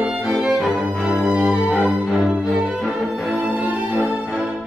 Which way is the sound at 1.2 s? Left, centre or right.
Centre.